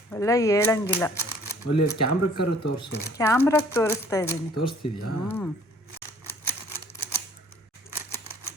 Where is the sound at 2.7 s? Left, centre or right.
Centre.